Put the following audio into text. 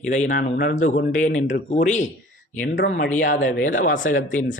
இதை நான் உணர்ந்து கொண்டேன் என்று கூறி என்றும் அழியாத வேத வாசகத்தின்.